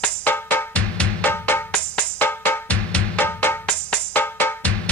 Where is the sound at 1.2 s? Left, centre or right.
Left.